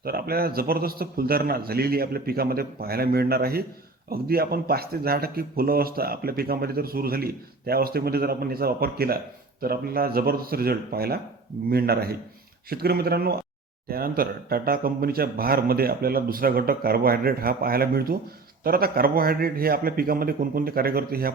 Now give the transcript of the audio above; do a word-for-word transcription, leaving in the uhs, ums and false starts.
तर आपल्याला जबरदस्त फुलधारणा झालेली आपल्या पिकामध्ये पाहायला मिळणार आहे. अगदी आपण पाच ते दहा टक्के फुलं अवस्था आपल्या पिकामध्ये जर सुरू झाली, त्या अवस्थेमध्ये जर आपण याचा वापर केला तर आपल्याला जबरदस्त रिझल्ट पाहायला मिळणार आहे. शेतकरी मित्रांनो, त्यानंतर टाटा कंपनीच्या बहारमध्ये आपल्याला दुसरा घटक कार्बोहायड्रेट हा पाहायला मिळतो. तर आता कार्बोहायड्रेट हे आपल्या पिकामध्ये कोणकोणते कार्य करते हे.